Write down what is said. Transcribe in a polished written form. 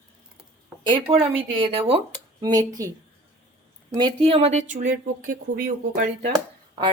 এরপর আমি দিয়ে দেব মেথি। মেথি আমাদের চুলের পক্ষে খুবই উপকারিতা। আর